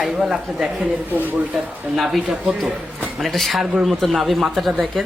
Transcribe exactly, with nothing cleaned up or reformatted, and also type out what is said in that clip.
সাইওয়াল আপনি দেখেন এর কম্বলটা, নাভিটা কত, মানে একটা ষাঁড় গরুর মতো নাভি, মাথাটা দেখেন।